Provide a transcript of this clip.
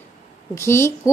ଘି।